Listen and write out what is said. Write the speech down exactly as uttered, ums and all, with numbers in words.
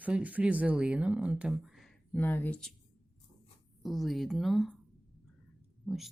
Флізелином, он там навіть видно. Ось.